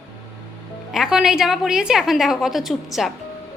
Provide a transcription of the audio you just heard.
এখন এই জামা পরিয়েছি, এখন দেখো কত চুপচাপ।